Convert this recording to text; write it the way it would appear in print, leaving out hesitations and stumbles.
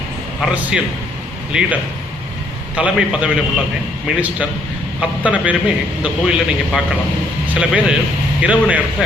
அரசியல் லீடர், தலைமை பதவியில் உள்ளவங்க, மினிஸ்டர் அத்தனை பேருமே இந்த கோயிலில் நீங்கள் பார்க்கலாம். சில பேர் இரவு நேரத்தில்.